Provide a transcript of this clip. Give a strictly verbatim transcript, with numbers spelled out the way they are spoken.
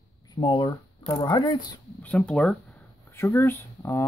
Smaller carbohydrates, simpler sugars. Uh,